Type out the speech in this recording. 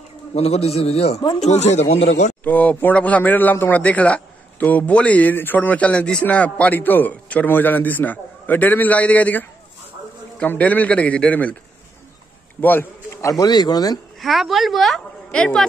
বন্ধ করে দিয়েছি ভিডিও, চলছে তো, বন্ধ কর। তো 15টা পোষা মেরে নিলাম, তোমরা দেখলা। তো বলি ছোট মোটো চ্যালেঞ্জ this না, পারি তো ছোট মোটো চ্যালেঞ্জ this না। ওই ডেয়ারি মিল্ক এদিকে এদিকে, আমি ডেয়ারি মিল্ক কেটে গেছি, ডেয়ারি মিল্ক। বল, আর বলবি কোনোদিন? হ্যাঁ বলবো এরপর।